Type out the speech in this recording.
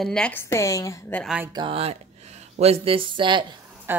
The next thing that I got was this set.